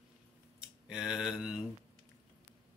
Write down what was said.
And